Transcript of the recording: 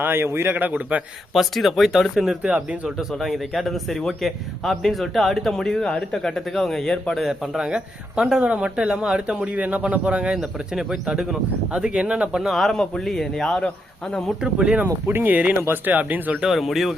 நான் என் உயிரை கடை கொடுப்பேன், ஃபர்ஸ்ட் இதை போய் தடுத்து நிறுத்து அப்படின்னு சொல்லிட்டு சொல்றாங்க. இதை கேட்டதும் சரி ஓகே அப்படின்னு சொல்லிட்டு அடுத்த முடிவு அடுத்த கட்டத்துக்கு அவங்க ஏற்பாடு பண்றாங்க. பண்றதோட மட்டும் இல்லாம அடுத்த முடிவு என்ன பண்ண போறாங்க, இந்த பிரச்சனையை போய் தடுக்கணும். அதுக்கு என்னென்ன பண்ண, ஆரம்ப புள்ளி யாரோ அந்த முற்றுப்புள்ளியை நம்ம புடுங்கி எறியணும் ஃபர்ஸ்ட் அப்படின்னு சொல்லிட்டு ஒரு முடிவுக்கு.